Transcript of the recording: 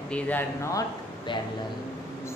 These are not parallel.